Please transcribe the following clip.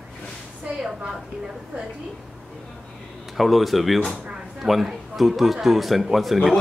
Say about 11:30. How low is the view? 1, 2, 2, 2, 1 centimeter.